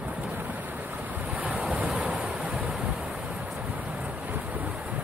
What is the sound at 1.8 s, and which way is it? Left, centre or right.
Waves, centre.